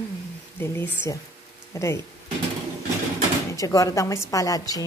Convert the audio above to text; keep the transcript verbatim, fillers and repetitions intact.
Hum, delícia. Peraí. A gente agora dá uma espalhadinha.